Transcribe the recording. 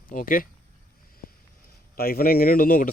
Okay, ടൈഫൺ എങ്ങനെയുണ്ടെന്ന് നോക്കട്ടെ.